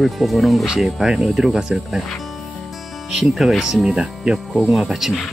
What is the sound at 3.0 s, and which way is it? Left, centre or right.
Speech, centre.